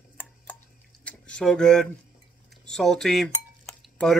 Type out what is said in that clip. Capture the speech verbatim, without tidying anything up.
So good. Salty, butter.